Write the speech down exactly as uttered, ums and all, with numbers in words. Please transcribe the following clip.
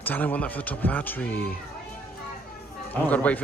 Dan, I want that for the top of our tree. Oh my God, wait for